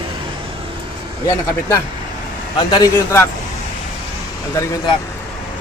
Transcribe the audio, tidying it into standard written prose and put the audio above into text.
Ayan, nakabit na. Andarin ko yung truck. Andarin ko yung truck.